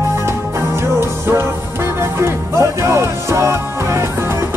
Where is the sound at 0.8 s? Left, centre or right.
Right.